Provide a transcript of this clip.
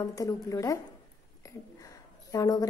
രണ്ടാമത്തെ ലൂപ്പിലൂടെ yarn over.